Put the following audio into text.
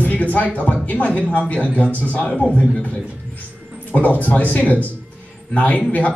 Viel gezeigt, aber immerhin haben wir ein ganzes Album hingekriegt. Und auch zwei Singles. Nein, wir hatten